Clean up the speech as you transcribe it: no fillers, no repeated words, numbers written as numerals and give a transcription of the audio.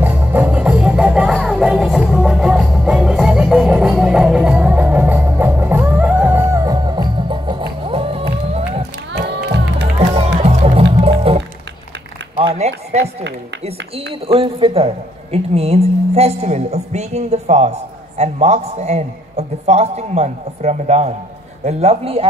Our next festival is Eid ul Fitr. It means festival of breaking the fast and marks the end of the fasting month of Ramadan. The lovely